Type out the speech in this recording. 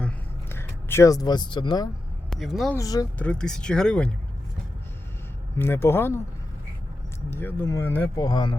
Час 21, і в нас вже 3000 гривень. Непогано. Я думаю, непогано.